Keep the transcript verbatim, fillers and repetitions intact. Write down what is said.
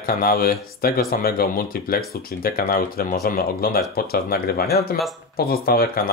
Kanały z tego samego multiplexu, czyli te kanały, które możemy oglądać podczas nagrywania, natomiast pozostałe kanały